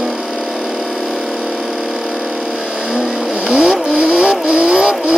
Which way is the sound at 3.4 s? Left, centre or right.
Centre.